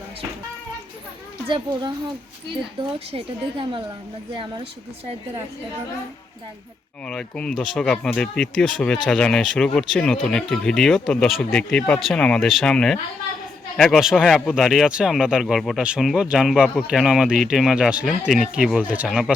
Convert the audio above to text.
আসবো। যে বুড়া হোক বৃদ্ধ হোক সেটা দেখে আমার লাভ না, যে আমার শুধু চাইতে রাখতে পারবে ডাক ভাত। আসসালামু আলাইকুম দর্শক, আপনাদের প্রীতি ও শুভেচ্ছা জানিয়ে শুরু করছি নতুন একটি ভিডিও। তো দর্শক দেখতেই পাচ্ছেন আমাদের সামনে এক অসহায় আপু দাঁড়িয়ে আছে। আমরা তার গল্পটা শুনবো, জানবো আপু কেন আমাদের ইটের মাঝে আসলেন, তিনি কি বলতে চান। আপু।